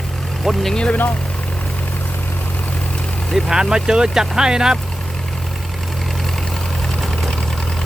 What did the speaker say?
พ่นอย่างนี้เลยพี่น้อง ที่ผ่านมาเจอจัดให้นะครับ